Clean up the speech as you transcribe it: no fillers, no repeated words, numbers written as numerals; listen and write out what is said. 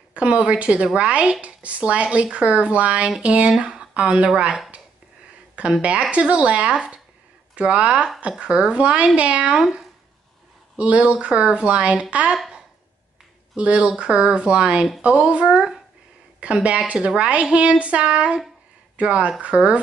Come over to the right, slightly curved line in on the right. Come back to the left, draw a curved line down, little curved line up, little curved line over. Come back to the right hand side, draw a curved